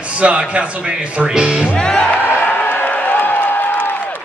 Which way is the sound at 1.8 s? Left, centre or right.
Left.